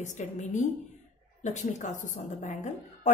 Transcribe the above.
Pasted mini Lakshmi Kasus on the bangle.